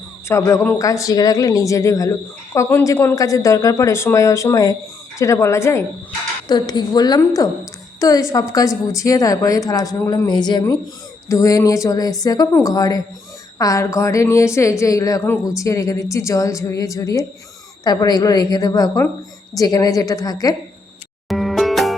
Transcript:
সব রকম কাজ শিখে রাখলে নিজেরই ভালো। কখন যে কোন কাজের দরকার পড়ে সময় অসময়ে সেটা বলা যায়। তো ঠিক বললাম তো? তো এই সব কাজ গুছিয়ে তারপরে থালা বাসনগুলো মেজে আমি ধুয়ে নিয়ে চলে এসেছি এখন ঘরে। আর ঘরে নিয়ে এসে এই যে এগুলো এখন গুছিয়ে রেখে দিচ্ছি জল ঝরিয়ে ঝরিয়ে। তারপরে এগুলো রেখে দেবো এখন যেখানে যেটা থাকে।